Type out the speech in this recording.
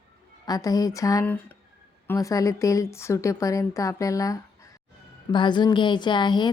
आता हे छान मसाले तेल सुटेपर्यंत आपल्याला भाजून घ्यायचे आहेत.